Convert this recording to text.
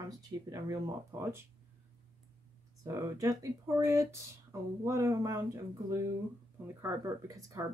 Cheaper than real Mod Podge. So gently pour it, a lot of amount of glue on the cardboard because cardboard.